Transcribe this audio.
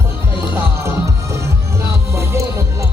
ใบตา นามว่าโยนกลำ